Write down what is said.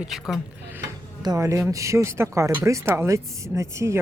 Далі ще ось така ребриста, але на цій я